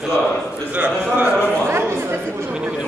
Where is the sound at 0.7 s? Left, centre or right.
Right.